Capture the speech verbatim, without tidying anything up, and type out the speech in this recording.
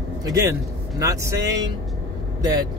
Again, not saying that